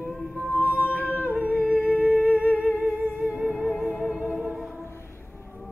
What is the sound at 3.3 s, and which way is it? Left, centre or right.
Music, centre.